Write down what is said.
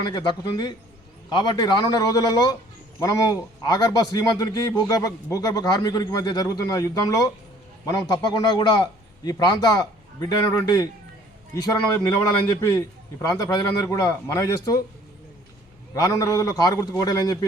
దక్కుతుంది. కాబట్టి రానున్న రోజులలో మనము ఆగర్భ శ్రీమంతునికి భూగర్భ కార్మికునికి మధ్య జరుగుతున్న యుద్ధంలో మనం తప్పకుండా కూడా ఈ ప్రాంత బిడ్డ అయినటువంటి ఈశ్వరన్న వైపు నిలబడాలని చెప్పి ఈ ప్రాంత ప్రజలందరూ కూడా మనవి చేస్తూ రానున్న రోజుల్లో కారు గుర్తుకు ఓటేయాలని చెప్పి.